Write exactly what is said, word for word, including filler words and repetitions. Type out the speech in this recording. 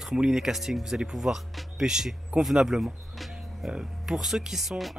Moulinet casting, vous allez pouvoir pêcher convenablement. Euh, pour ceux qui sont